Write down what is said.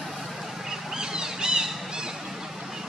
(no speech)